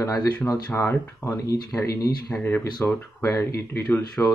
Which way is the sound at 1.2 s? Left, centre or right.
Left.